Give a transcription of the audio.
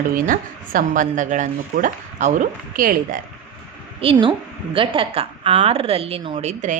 ನಡುವಿನ ಸಂಬಂಧಗಳನ್ನು ಕೂಡ ಅವರು ಕೇಳಿದ್ದಾರೆ. ಇನ್ನು ಘಟಕ 6ರಲ್ಲಿ ನೋಡಿದರೆ.